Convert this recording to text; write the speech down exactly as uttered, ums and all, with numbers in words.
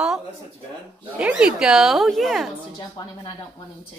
Oh, that's not too bad. There you go. Yeah. He wants to jump on him, and I don't want him to.